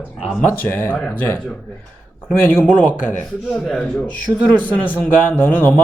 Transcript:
안 맞지? 말이 안 이제 맞죠. 네. 그러면 이건 뭘로 바꿔야 돼? should가 돼야죠. should를 쓰는 순간 너는 엄마.